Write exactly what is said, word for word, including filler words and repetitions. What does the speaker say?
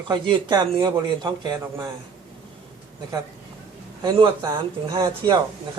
ค่อยๆยืดกล้ามเนื้อบริเวณท้องแขนออกมานะครับ ให้นวด สามถึงห้า เที่ยวนะครับ